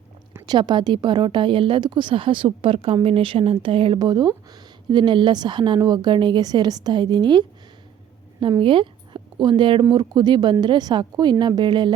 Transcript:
ಚಪಾತಿ, ಪರೋಟ ಎಲ್ಲದಕ್ಕೂ ಸಹ super combination ಅಂತ ಹೇಳ್ಬೋದು. ಇದನ್ನೆಲ್ಲ ಸಹ ನಾನು ಒಗ್ಗರಣೆಗೆ ಸೇರಿಸ್ತಾ ಇದ್ದೀನಿ. ನಮಗೆ ಒಂದೆರಡು ಮೂರು ಕುದಿ ಬಂದರೆ ಸಾಕು, ಇನ್ನು ಬೇಳೆ ಎಲ್ಲ.